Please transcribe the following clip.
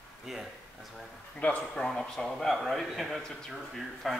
Yeah, that's what happened. That's what growing up's all about, right? Yeah. And that's what your time.